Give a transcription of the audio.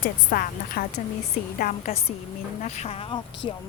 73 นะคะ จะมีสีดำกับสีมิ้นท์นะคะ ออกเขียว